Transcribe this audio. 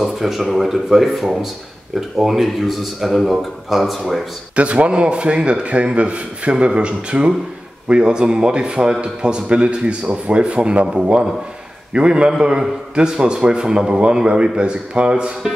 Software generated waveforms. It only uses analog pulse waves. There's one more thing that came with firmware version 2. We also modified the possibilities of waveform number 1. You remember this was waveform number 1, very basic pulse.